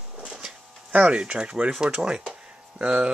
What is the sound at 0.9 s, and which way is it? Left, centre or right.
Speech, right.